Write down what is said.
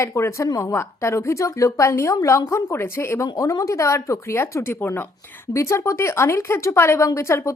করেছেন মহুয়া। তার অভিযোগ, লোকপাল নিয়ম লঙ্ঘন করেছে এবং অনুমতি দেওয়ার প্রক্রিয়া ত্রুটিপূর্ণ। বিচারপতি অনিল ক্ষেত্রপাল এবং বিচারপতি